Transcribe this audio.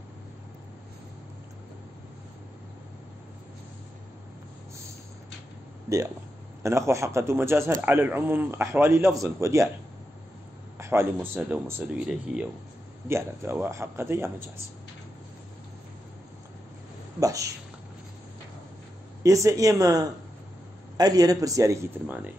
يلا أنا أخو حقة مجاز هل على العموم أحوالي لفظا هو ديار أحوالي مسند ومسند إليه ديارك أو حقة يا مجاز. باش ئێستا ئێمە ئەلێرە پرسیارێکی ترمانەیە.